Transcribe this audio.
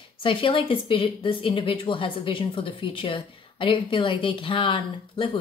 So I feel like this individual has a vision for the future. I don't feel like they can live